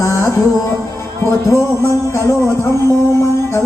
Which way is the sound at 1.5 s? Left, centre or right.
Left.